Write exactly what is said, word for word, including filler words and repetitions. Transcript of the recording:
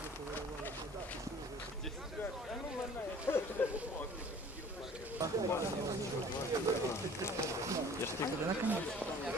Я ж тебе.